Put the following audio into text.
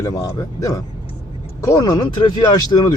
Abi, değil mi? Kornanın trafiği açtığını.